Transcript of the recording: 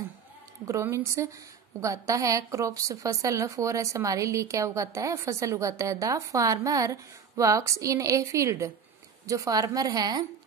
Grow means उगाता है, crops फसल, फॉर अस हमारे लिए क्या उगाता है? फसल उगाता है। The farmer works in a field. जो फार्मर है।